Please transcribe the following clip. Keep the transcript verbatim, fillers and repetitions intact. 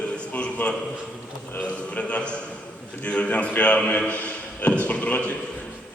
Служба е, в рядах тоді радянської армії, е, в спортроті.